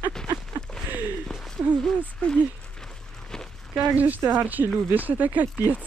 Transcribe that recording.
Господи, как же ж ты Арчи любишь, это капец.